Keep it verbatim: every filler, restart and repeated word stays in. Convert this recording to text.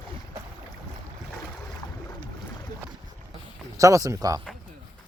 잡았습니까?